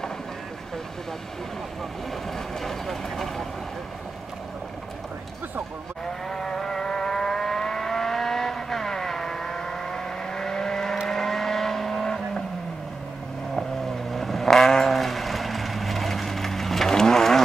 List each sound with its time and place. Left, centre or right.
2.3 s vehicle: centre
6.2 s vehicle: centre
14.1 s vehicle: centre